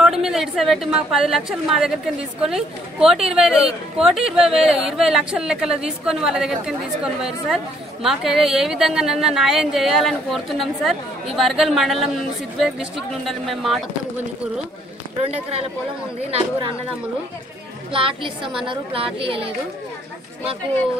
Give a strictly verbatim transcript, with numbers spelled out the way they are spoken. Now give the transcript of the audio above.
Road మీద ఇడిసబెట్టి మాకు పది లక్షలు మా దగ్గరికి తీసుకొని కోటి ఇరవై కోటి ఇరవై ఇరవై లక్షల లెక్కలు తీసుకొని వాళ్ళ దగ్గరికి తీసుకొని పోయారు సార్. మాకు ఏ విధంగా నన్ను న్యాయం చేయాలని కోరుతున్నాం సార్. ఈ వర్గల్ మండలం నుండి సిద్దిపేట డిస్టిక్ నుండి మేము మొత్తం గుంజుకూరు రెండు ఎకరాల పొలం ఉంది, నలుగురు అన్నదమ్ములు. ప్లాట్లు ఇస్తామన్నారు, ప్లాట్లు ఇవ్వలేదు మాకు.